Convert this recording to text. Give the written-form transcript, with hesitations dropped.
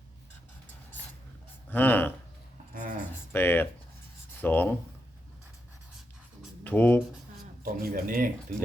5 5 8 2ถูก ต้องมีแบบนี้ถึง